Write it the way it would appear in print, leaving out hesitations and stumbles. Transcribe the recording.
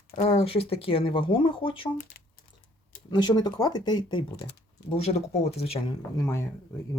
Щось таке невагоме хочу. На що ниток хватить, те й буде. Бо вже докуповувати, звичайно, немає і.